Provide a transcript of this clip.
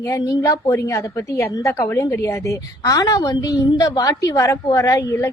நீங்களா போறீங்க, அதை பத்தி எந்த கவலையும் கிடையாது. ஆனா வந்து இந்த வாட்டி வரப்போற